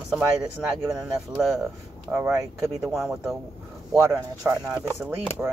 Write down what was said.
Somebody that's not giving enough love. All right. Could be the one with the water in their chart. Now, if it's a Libra.